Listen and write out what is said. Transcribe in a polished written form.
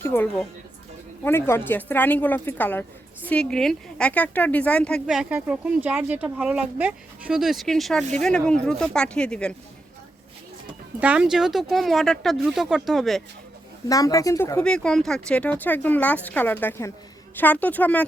কি বলবো, অনেক গর্জিয়াস রানী গোলাপি colour, sea green. এক একটা ডিজাইন থাকবে এক এক রকম। যার যেটা ভালো লাগবে শুধু স্ক্রিনশট দিবেন এবং দ্রুত পাঠিয়ে দিবেন। দাম যেহেতু কম, অর্ডারটা দ্রুত করতে হবে। দামটা কিন্তু খুবই কম থাকছে। এটা হচ্ছে একদম লাস্ট কালার দেখেন, সার্থ ছোঁয়া।